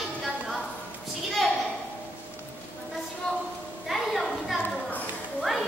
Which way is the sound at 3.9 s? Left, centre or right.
Centre.